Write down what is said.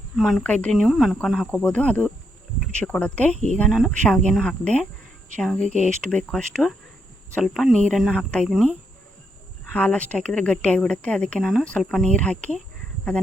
ಮಣ್ಕ ಇದ್ದರೆ ನೀವು ಮಣ್ಕನ ಹಾಕೋಬೋದು, ಅದು ರುಚಿ ಕೊಡುತ್ತೆ. ಈಗ ನಾನು ಶಾವಿಗೆನೂ ಹಾಕಿದೆ. ಶಾವಿಗೆಗೆ ಎಷ್ಟು ಬೇಕೋ ಅಷ್ಟು ಸ್ವಲ್ಪ ನೀರನ್ನು ಹಾಕ್ತಾಯಿದ್ದೀನಿ. ಹಾಲಷ್ಟು ಹಾಕಿದರೆ ಗಟ್ಟಿಯಾಗಿಬಿಡುತ್ತೆ, ಅದಕ್ಕೆ ನಾನು ಸ್ವಲ್ಪ ನೀರು ಹಾಕಿ ಅದನ್ನು.